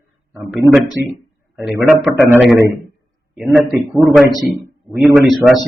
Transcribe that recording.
நாம் பின்பற்றி அதில் விடப்பட்ட நிலைகளை எண்ணத்தை கூர்வாய்ச்சி உயிர் வழி சுவாசி.